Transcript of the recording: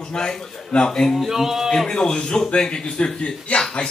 Volgens mij. Nou, en inmiddels is Job denk ik een stukje. Ja, hij